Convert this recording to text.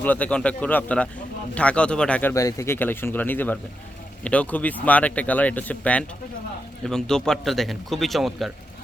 গুলোতে কন্ট্যাক্ট করে আপনারা ঢাকা অথবা ঢাকার বাইরে থেকে কালেকশনগুলো নিতে পারবেন। এটাও খুবই স্মার্ট একটা কালার। এটা হচ্ছে প্যান্ট এবং দোপাট্টা দেখেন খুবই চমৎকার।